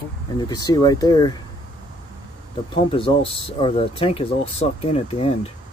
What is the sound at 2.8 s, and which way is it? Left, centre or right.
Speech, centre.